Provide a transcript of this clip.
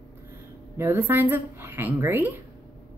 Know the signs of hangry.